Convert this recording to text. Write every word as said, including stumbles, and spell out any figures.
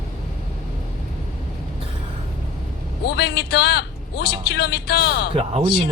오백 미터 앞 오십 킬로미터. 그 아우님.